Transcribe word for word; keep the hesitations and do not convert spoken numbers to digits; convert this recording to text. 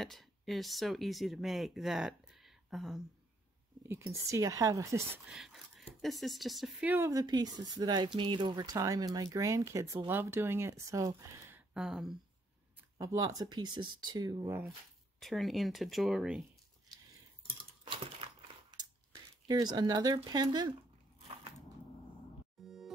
It is so easy to make that um, you can see I have this. This is just a few of the pieces that I've made over time, and my grandkids love doing it. So um, I have lots of pieces to uh, turn into jewelry. Here's another pendant.